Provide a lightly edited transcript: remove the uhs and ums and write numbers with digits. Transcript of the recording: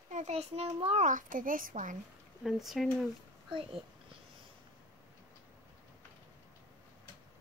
No, there's no more after this one. Answer na. Wait.